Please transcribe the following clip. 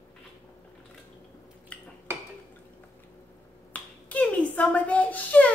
Give me some of that sugar.